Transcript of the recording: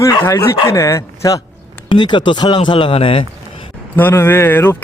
잘 지키네. 자, 보니까 또 살랑살랑하네. 너는 왜 외롭게?